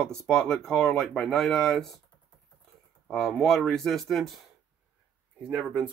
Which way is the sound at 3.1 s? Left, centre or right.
Centre.